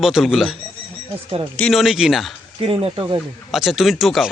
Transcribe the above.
বোতলগুলা কিনোনি কিনা? কিনি না, টোকাইনি। আচ্ছা, তুমি টোকাও।